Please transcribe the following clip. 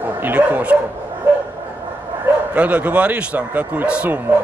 Или кошку. Когда говоришь там какую-то сумму,